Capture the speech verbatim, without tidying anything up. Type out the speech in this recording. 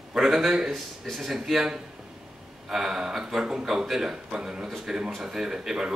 Por lo tanto, es, es esencial a actuar con cautela cuando nosotros queremos hacer evaluar.